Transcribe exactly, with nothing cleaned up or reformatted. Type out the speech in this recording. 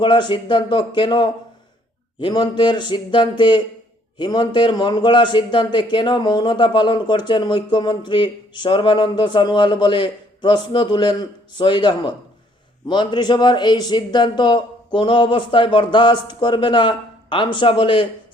গড়া সিদ্ধান্ত কেন হিমন্তের সিদ্ধান্তে হিমন্তের মনগড়া সিদ্ধান্তে কেন মৌনতা পালন করছেন মুখ্যমন্ত্রী সর্বানন্দ সনোয়াল বলে প্রশ্ন তুলেন সঈদ আহমদ। মন্ত্রিসভার এই সিদ্ধান্ত কোনো অবস্থায় বরদাস্ত করবে না আমসা বলে।